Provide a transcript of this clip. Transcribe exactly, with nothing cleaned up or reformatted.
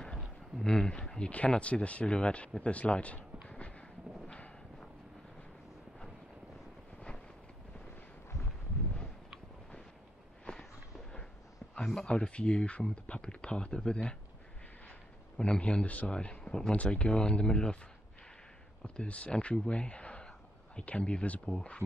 Mm, you cannot see the silhouette with this light. I'm out of view from the public path over there when I'm here on the side, but once I go in the middle of, of this entryway, I can be visible from.